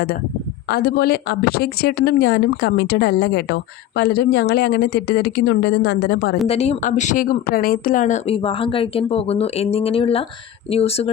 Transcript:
അതുപോലെ അഭിഷേക് ചേട്ടനും ഞാനും കമ്മിറ്റഡ് അല്ല കേട്ടോ. പലരും ഞങ്ങളെ അങ്ങനെ തെറ്റിദ്ധരിക്കുന്നുണ്ടെന്ന് നന്ദന പറഞ്ഞു. നന്ദനയും അഭിഷേകും പ്രണയത്തിലാണ്, വിവാഹം കഴിക്കാൻ പോകുന്നു എന്നിങ്ങനെയുള്ള ന്യൂസുകൾ.